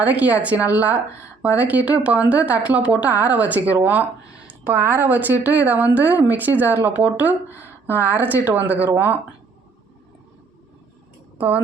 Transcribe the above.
வதக்கியாச்சு. நல்லா வதக்கிட்டு இப்போ வந்து தட்டில் போட்டு ஆற வச்சுக்கிருவோம். இப்போ ஆற வச்சுட்டு இதை வந்து மிக்சி ஜாரில் போட்டு அரைச்சிட்டு வந்துக்கிருவோம். இப்போ.